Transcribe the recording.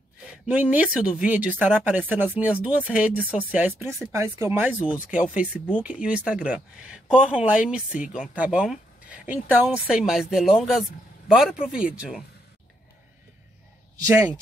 No início do vídeo estará aparecendo as minhas duas redes sociais principais que eu mais uso, que é o Facebook e o Instagram. Corram lá e me sigam, tá bom? Então, sem mais delongas, bora pro vídeo! Gente,